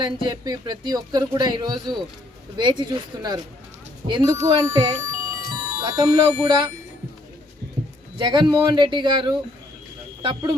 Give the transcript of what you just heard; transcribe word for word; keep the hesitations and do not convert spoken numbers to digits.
అని చెప్పి ప్రతి ఒక్కరు కూడా ఈరోజు వేచి చూస్తున్నారు. ఎందుకు అంటే గతంలో కూడా జగన్మోహన్ రెడ్డి గారు తప్పుడు.